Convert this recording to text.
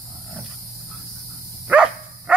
(no speech)